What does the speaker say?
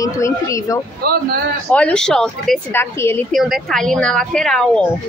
Incrível. Olha o short desse daqui, ele tem um detalhe na lateral, ó.